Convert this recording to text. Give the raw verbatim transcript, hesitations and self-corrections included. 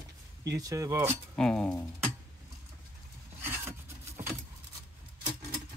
入れちゃえば。うん。